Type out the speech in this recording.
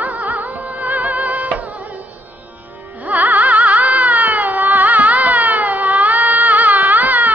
(no speech)